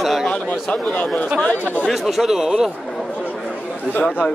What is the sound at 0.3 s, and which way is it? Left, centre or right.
Speech, left.